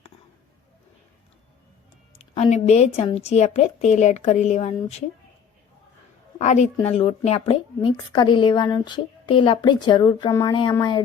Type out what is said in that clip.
અને 2 ચમચી આપણે તેલ એડ કરી લેવાનું છે. આ રીતના લોટને આપણે મિક્સ કરી લેવાનો છે. તેલ આપણે જરૂર પ્રમાણે આમાં એડ.